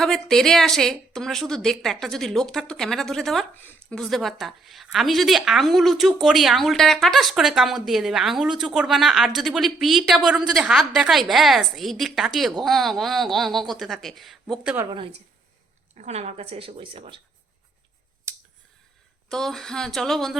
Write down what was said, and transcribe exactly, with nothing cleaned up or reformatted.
তেড়ে আসে, তোমরা শুধু দেখতে, একটা যদি লোক থাকতো ক্যামেরা ধরে দেওয়ার, বুঝতে পারতা। আমি যদি আঙুল উঁচু করি, আঙুলটা কাটাস করে কামড় দিয়ে দেবে। আঙুল উঁচু করবা না। আর যদি বলি পিটা বরম যদি হাত দেখাই, ব্যাস এই দিক তাকিয়ে গ গ গ গ করতে থাকে, বকতে পারবো না। হয়েছে, এখন আমার কাছে এসে বইছে আবার। তো চলো বন্ধু।